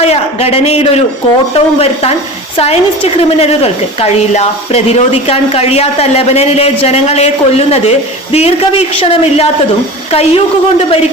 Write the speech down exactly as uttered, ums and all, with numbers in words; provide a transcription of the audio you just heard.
ഘടനയിലൊരു കോട്ടവും വരുത്താൻ സയണിസ്റ്റ് ക്രിമിനലുകൾക്ക് കഴിയില്ല. പ്രതിരോധിക്കാൻ കഴിയാത്ത ലെബനനിലെ ജനങ്ങളെ കൊല്ലുന്നത് ദീർഘവീക്ഷണമില്ലാത്തതും കയ്യൂക്കുകൊണ്ട് ഭരിക്കുന്ന.